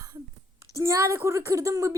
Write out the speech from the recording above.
Dünya rekoru kırdım mı?